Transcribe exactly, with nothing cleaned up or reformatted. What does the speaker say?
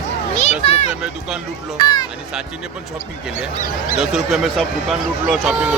दस रुपये में दुकान लुटलो आणि साचीने पण शॉपिंग केली आहे. दस रुपये में सब दुकान लुटलो, शॉपिंग.